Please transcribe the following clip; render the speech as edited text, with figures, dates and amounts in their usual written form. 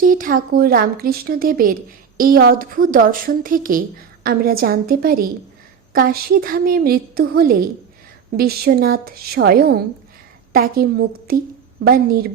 শ্রী ঠাকুর রামকৃষ্ণদেবের এই অদ্ভুত দর্শন থেকে আমরা জানতে পারি, কাশীধামে মৃত্যু হলে বিশ্বনাথ স্বয়ং তাকে মুক্তি বা নির্বাণ।